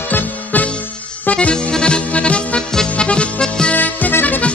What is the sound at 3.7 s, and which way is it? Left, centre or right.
Music, left.